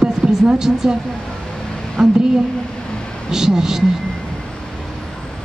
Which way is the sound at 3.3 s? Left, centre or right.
Centre.